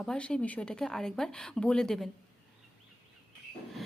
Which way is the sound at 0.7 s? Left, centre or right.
Centre.